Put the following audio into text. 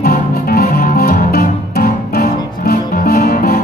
(no speech)